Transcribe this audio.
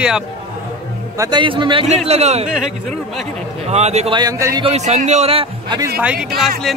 आप बताइए इसमें मैग्नेट लगा हुआ है कि जरूर मैग्नेट है। हाँ देखो भाई अंकल जी को भी संदेह हो रहा है। अभी इस भाई की क्लास लेने।